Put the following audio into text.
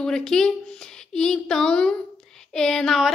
Aqui, e então, na hora.